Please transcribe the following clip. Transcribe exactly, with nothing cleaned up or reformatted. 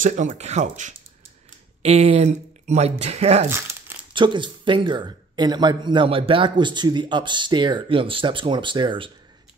Sitting on the couch, and my dad took his finger, and my now my back was to the upstairs, you know, the steps going upstairs.